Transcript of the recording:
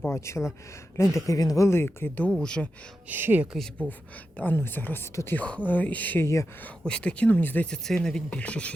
Бачила. Глянь, такий він великий, дуже. Ще якийсь був. А ну зараз тут їх ще є ось такі, ну, мені здається, це навіть більше.